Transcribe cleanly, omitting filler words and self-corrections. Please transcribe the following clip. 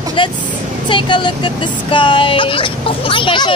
Let's take a look at the sky. Especially